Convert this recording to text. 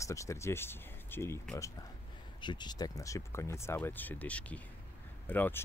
140, czyli można rzucić tak na szybko niecałe 3 dyszki rocznie.